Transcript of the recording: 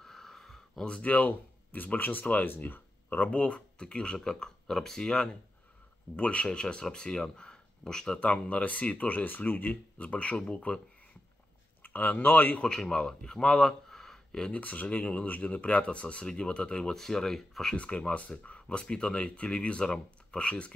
Он сделал из большинства из них рабов, таких же, как рабсияне, большая часть рабсиян, потому что там на России тоже есть люди с большой буквы, но их очень мало. Их мало, и они, к сожалению, вынуждены прятаться среди вот этой вот серой фашистской массы, воспитанной телевизором фашистским.